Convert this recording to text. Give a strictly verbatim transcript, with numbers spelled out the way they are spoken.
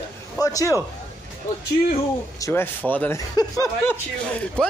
Ô, tio! Ô, tio! Tio é foda, né? Fala aí, tio!